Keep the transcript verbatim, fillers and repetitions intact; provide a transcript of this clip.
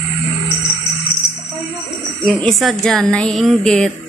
Yung isa dyan, naiinggit.